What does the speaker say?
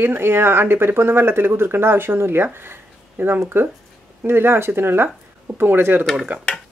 ഈ അണ്ടിപ്പരിപ്പൊന്നും വെള്ളത്തിൽ കുതിർക്കേണ്ട ആവശ്യമൊന്നുമില്ല. ഇത് നമുക്ക് ഇതിൽ ആവശ്യത്തിനുള്ള ഉപ്പും കൂടെ ചേർത്ത് കൊടുക്കാം.